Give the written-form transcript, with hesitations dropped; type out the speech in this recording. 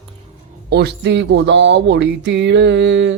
অস্থি গোদাবরী তীরে।